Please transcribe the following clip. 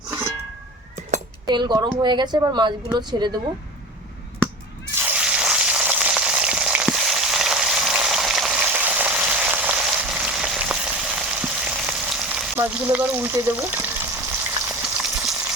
তেল গরম হয়ে গেছে, এবার মাছগুলো ছেড়ে দেবো। মাছগুলো এবার উল্টে দেবো।